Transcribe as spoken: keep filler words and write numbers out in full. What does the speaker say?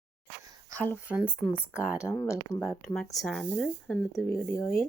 Hello friends, നമസ്കാരം. Welcome back to my channel. ഇന്നത്തെ വീഡിയോയിൽ.